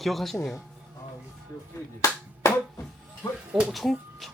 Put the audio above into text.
기억하시네요. 아, 기억해야지.